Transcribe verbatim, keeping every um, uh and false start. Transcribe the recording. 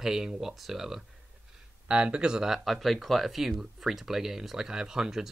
Paying whatsoever. And because of that, I've played quite a few free-to-play games. Like, I have hundreds.